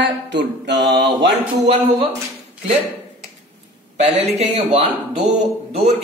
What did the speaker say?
है तो 1 2 1 होगा। क्लियर? पहले लिखेंगे 1 2 2।